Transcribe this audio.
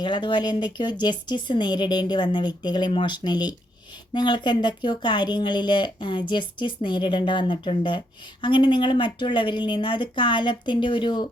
അതുപോലെ എന്തൊക്കെയോ ജസ്റ്റിസ് നേരിടേണ്ടി വന്ന വ്യക്തികൾ, ഇമോഷണലി നിങ്ങൾക്ക് എന്തൊക്കെയോ കാര്യങ്ങളിൽ ജസ്റ്റിസ് നേരിടേണ്ടി വന്നിട്ടുണ്ട്. അങ്ങനെ നിങ്ങൾ മറ്റുള്ളവരിൽ നിന്ന് അത് കാലത്തിന്റെ ഒരു